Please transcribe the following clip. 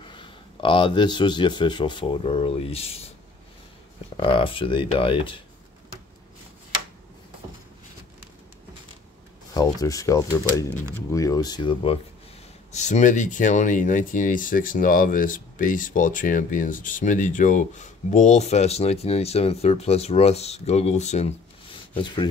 This was the official photo released after they died. Helter Skelter by Bugliosi, the book. Smitty County, 1986 Novice Baseball Champions. Smitty Joe. Bowl Fest, 1997, third place, Russ Guggleson. That's pretty.